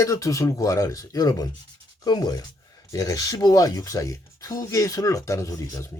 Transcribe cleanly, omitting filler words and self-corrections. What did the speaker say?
두 수를 구하라 그랬어요. 여러분, 그건 뭐예요? 얘가 15와 6 사이에 두 개의 수를 넣었다는 소리지 않습니까?